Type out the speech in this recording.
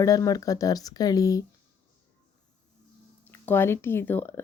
Order ಮಾಡ್ಕೊ ತರಿಸ್ಕೊಳ್ಳಿ. Quality ಇದು.